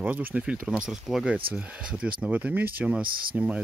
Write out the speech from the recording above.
Воздушный фильтр у нас располагается, соответственно, в этом месте. У нас снимается.